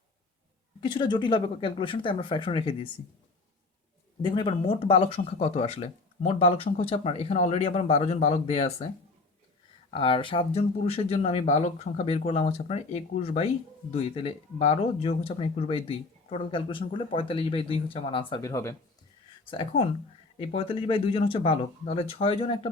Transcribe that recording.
কিছুটা জটিল হবে ক্যালকুলেশন, তাই আমরা ফ্র্যাকশন রেখে দিয়েছি। দেখুন এবার মোট বালক সংখ্যা কত আসলে। মোট বালক সংখ্যা হচ্ছে আপনার এখানে অলরেডি আপনার 12 জন বালক দেওয়া আছে, আর 7 জন পুরুষের জন্য আমি বালক সংখ্যা বের করলাম হচ্ছে আপনার 21/2, তাহলে 12 যোগ হচ্ছে আপনার 21/2, টোটাল ক্যালকুলেশন করলে 45/2 হচ্ছে আমার আনসার বের হবে। সো এখন এই 45/2 জন হচ্ছে বালক, তাহলে 6 জন একটা।